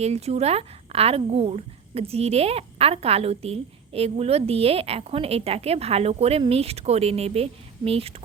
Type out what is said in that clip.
চূড়া আর গুড়, জিরে আর কালো তিল, এগুলো দিয়ে এখন এটাকে ভালো করে মিক্সড করে নেবে। মিক্সড।